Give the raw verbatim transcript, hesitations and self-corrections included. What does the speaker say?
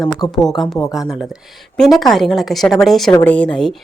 നമുക്ക് പോകാം പോകാമെന്നുള്ളത്. പിന്നെ കാര്യങ്ങളൊക്കെ ഷടപടേ ഷടപടേന്നായി.